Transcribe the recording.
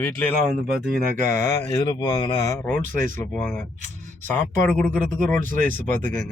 வீட்லலாம் வந்து பார்த்தீங்கன்னாக்கா எதில் போவாங்கன்னா ரோல்ஸ் ரைஸில் போவாங்க. சாப்பாடு கொடுக்குறதுக்கு ரோல்ஸ் ரைஸ் பார்த்துக்கங்க.